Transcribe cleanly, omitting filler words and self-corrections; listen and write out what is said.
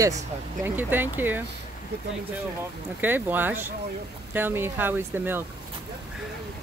Yes, thank you, thank you. Okay, Boash, tell me, how is the milk?